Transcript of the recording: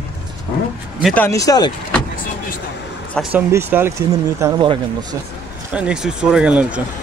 Metan nechtalik? 85 talik. 85 talik temir metani bor ekan, do'stlar. Mana Nexia 3 so'raganlar uchun.